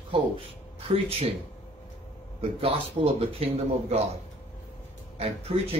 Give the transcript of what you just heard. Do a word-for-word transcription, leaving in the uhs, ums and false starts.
Coast preaching the gospel of the kingdom of God and preaching.